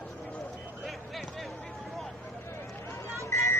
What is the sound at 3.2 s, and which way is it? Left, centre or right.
Vehicle, left.